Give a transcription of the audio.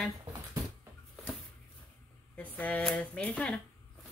This says made in China.